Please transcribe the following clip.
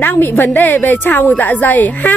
Đang bị vấn đề về trào ngược dạ dày, hang.